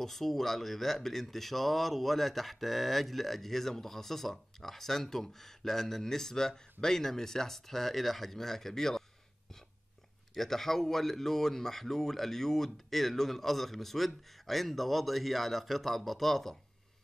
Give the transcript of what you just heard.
الحصول على الغذاء بالانتشار ولا تحتاج لأجهزة متخصصة. أحسنتم، لأن النسبة بين مساحة سطحها إلى حجمها كبيرة. يتحول لون محلول اليود إلى اللون الأزرق المسود عند وضعه على قطعة بطاطا.